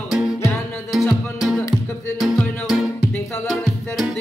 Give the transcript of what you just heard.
Ýanynda çapanda köpsiniň toýnagy. Diň salar isterim.